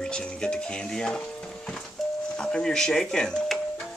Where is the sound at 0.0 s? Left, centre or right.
Centre.